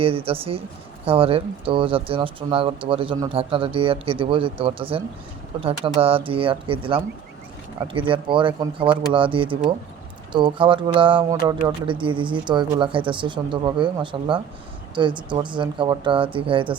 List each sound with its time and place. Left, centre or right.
0.0 s speech: right